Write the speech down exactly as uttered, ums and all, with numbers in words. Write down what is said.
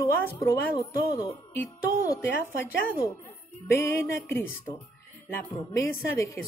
Lo has probado todo y todo te ha fallado. Ven a Cristo. La promesa de Jesús.